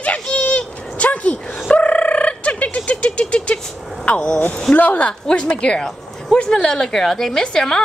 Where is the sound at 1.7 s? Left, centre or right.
Left.